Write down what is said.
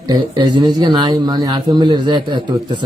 এই জিনিসকে নাই, মানে আর ফ্যামিলির যে এত অত্যাচার।